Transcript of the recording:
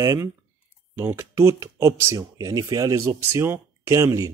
M، donc toutes options، يعني فيها les options كاملين.